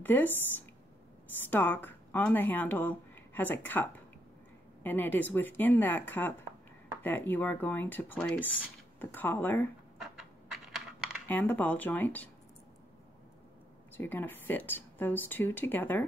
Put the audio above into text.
This stalk on the handle has a cup, and it is within that cup that you are going to place the collar and the ball joint. So you're going to fit those two together.